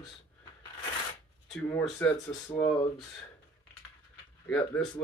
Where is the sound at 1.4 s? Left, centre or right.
Centre.